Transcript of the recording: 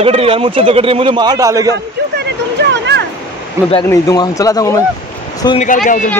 झगड़ रही है यार मुझसे, झगड़ रही है, मुझे मार डालेगा। हम क्यों करें, तुम जाओ ना। मैं बैग नहीं दूंगा, चला जाऊंगा मैं। शूज निकाल के आओ जल्दी।